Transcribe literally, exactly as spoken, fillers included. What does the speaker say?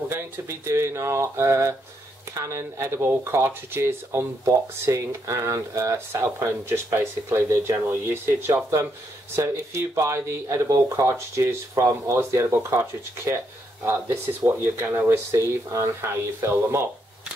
We're going to be doing our uh, Canon edible cartridges unboxing and uh, setup and just basically the general usage of them. So if you buy the edible cartridges from us, the edible cartridge kit, uh, this is what you're going to receive and how you fill them up.